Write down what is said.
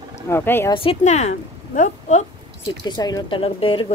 Okay, oh, sit na. Up, up. Sit si Silent talaga. Very good.